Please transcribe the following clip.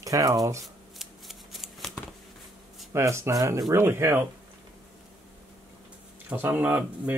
Cows last night, and it really helped because I'm not